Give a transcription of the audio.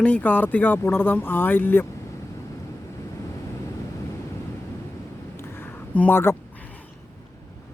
Karthika, Punartham, Ayilyam, Makam.